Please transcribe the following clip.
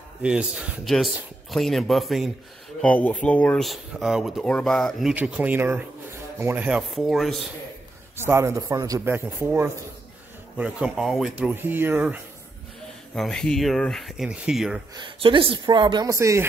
Is just cleaning, buffing hardwood floors with the Orbot Neutral Cleaner. I want to have Forrest sliding the furniture back and forth. I'm gonna come all the way through here, here, and here. So this is probably, I'm gonna say,